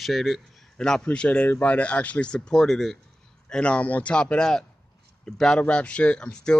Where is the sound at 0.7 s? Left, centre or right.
Centre.